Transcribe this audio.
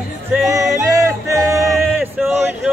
Celeste soy yo.